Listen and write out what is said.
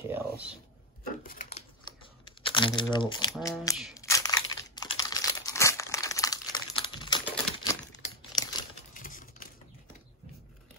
Tails. Another Rebel Clash.